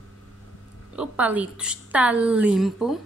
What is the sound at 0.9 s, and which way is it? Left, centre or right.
A woman's voice, centre.